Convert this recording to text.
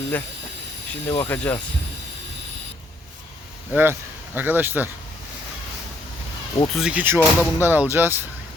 Şimdi bakacağız. Evet arkadaşlar. 32 çuvalda bundan alacağız.